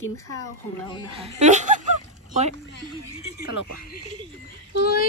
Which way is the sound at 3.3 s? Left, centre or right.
Left.